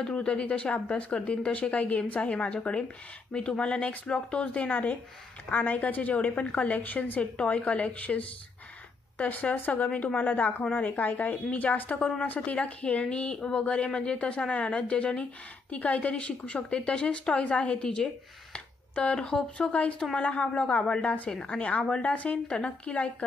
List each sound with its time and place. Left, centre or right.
0.0 s a woman's voice: left
7.2 s a woman's voice: left
12.3 s a woman's voice: left
17.8 s speech: left
19.7 s a woman's voice: left
21.5 s a woman's voice: left
22.5 s speech: left